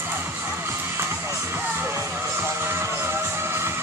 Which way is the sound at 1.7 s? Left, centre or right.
Right.